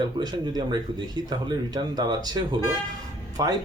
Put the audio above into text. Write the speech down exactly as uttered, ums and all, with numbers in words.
Calculation যদি আমরা একটু দেখি, তাহলে রিটার্ন দাঁড়াচ্ছে হলো ফাইভ।